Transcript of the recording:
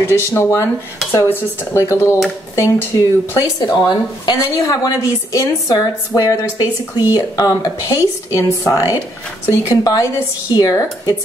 Traditional one, so it's just like a little thing to place it on. And then you have one of these inserts where there's basically a paste inside. So you can buy this here. It's